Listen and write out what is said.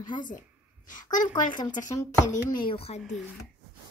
הזה. קודם כל אתם צריכים כלים מיוחדים.